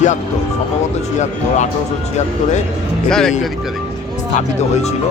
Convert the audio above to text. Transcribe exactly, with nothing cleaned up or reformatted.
ছিয়াত্তর, সম্ভবত ছিয়াত্তর, আঠারোশো ছিয়াত্তরে এটি স্থাপিত হয়েছিল।